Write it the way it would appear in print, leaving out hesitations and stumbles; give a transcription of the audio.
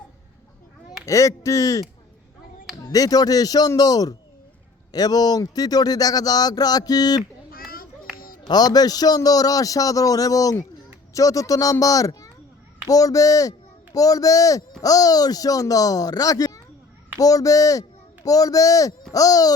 একটি, দ্বিতীয়টি সুন্দর এবং তৃতীয়টি দেখা যাক রাকিব হবে সুন্দর অসাধারণ এবং চতুর্থ নাম্বার পড়বে পড়বে, ও সুন্দর রাকিব পড়বে পড়বে, ও।